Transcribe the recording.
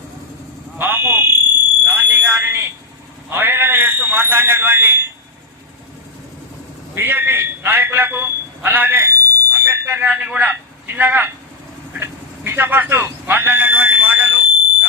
బాపు గాంధీ గారిని అవహేళన చేస్తూ మాట్లాడినటువంటి బీజేపీ నాయకులకు, అలాగే అంబేద్కర్ గారిని కూడా చిన్నగా కించపరుస్తూ మాట్లాడినటువంటి మాటలు.